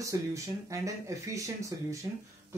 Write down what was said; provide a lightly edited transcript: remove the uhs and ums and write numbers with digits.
Solution and an efficient solution to